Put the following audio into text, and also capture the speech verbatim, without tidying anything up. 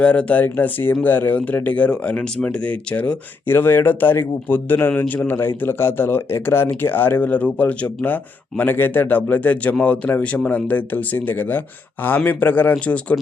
ఆరో తారీఖున సీఎం గారు రేవంత్ రెడ్డి గారు అనౌన్స్మెంట్ అయితే ఇచ్చారు. ఇరవై ఏడో తారీఖు పొద్దున నుంచి మన రైతుల ఖాతాలో ఎకరానికి ఆరు వేల రూపాయల చొప్పున మనకైతే డబ్బులు అయితే జమ అవుతున్న విషయం మన అందరికీ తెలిసిందే కదా. హామీ ప్రకారం చూసుకుంటే.